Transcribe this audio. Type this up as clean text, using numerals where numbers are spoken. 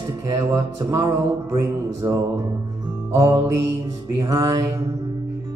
To care what tomorrow brings or leaves behind.